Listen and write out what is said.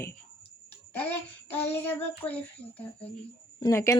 তাহলে আবার কোলে ফেলতে হবে না। না কেন?